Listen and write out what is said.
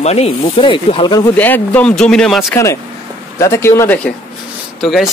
মানে মুখের একটু হালকার উপর দিয়ে একদম জমিনের মাঝখানে, যাতে কেউ না দেখে। তো গাইস।